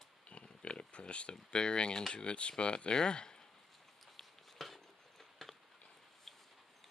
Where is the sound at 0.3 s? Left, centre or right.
Left.